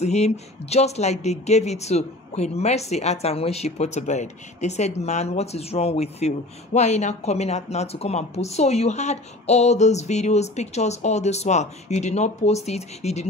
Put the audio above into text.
To him, just like they gave it to Queen Mercy Atang when she put to bed. They said, man, what is wrong with you? Why are you not coming out now to come and post? So you had all those videos, pictures, all this while. You did not post it. You did